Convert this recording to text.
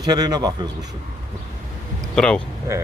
Keliğine bakıyoruz kuşun. Bravo.